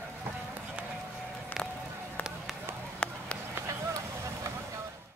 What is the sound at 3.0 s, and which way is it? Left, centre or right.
Run, centre.